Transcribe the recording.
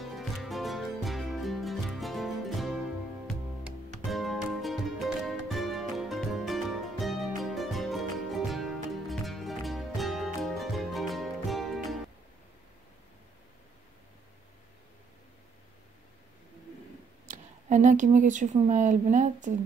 أنا كما كتشوفوا معايا البنات.